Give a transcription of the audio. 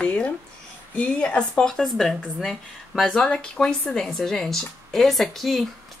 E as portas brancas, né? Mas olha que coincidência, gente. Esse aqui, que